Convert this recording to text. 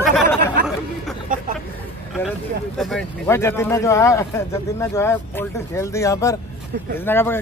भाई जतिन ने जो है पॉलिटिक्स खेल दी यहाँ पर। इसने कहा।